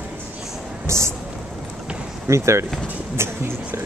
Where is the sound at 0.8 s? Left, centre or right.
Right.